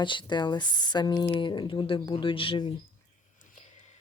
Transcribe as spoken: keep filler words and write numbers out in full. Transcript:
Бачите, але самі люди будуть живі.